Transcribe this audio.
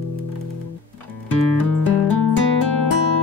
(no speech)